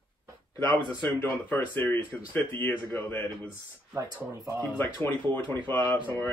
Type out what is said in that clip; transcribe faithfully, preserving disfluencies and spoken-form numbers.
Because I always assumed during the first series, because it was fifty years ago, that it was like twenty-five. He was like twenty-four, twenty-five, somewhere.